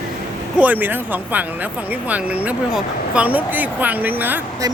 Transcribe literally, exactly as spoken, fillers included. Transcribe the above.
กล้วยมีทั้งสองฝั่งนะ ฝั่งนี้ฝั่งหนึ่งนะพี่ฝั่งนู้นก็อีกฝั่งหนึ่งนะเต็ม